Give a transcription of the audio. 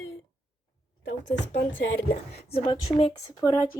To auto jest pancerne. Zobaczymy, jak sobie poradzi.